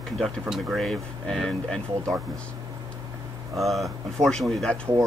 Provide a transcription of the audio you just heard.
Conducted from the Grave, and Enfold Darkness. Unfortunately, that tour